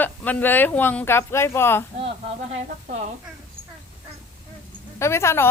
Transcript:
มันเลยห่วงกับไอ้ปอ เออ ขอมาให้สักสอง แล้วพี่ซันเหรอ